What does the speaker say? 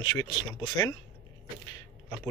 Switch lampu sen. Lampu.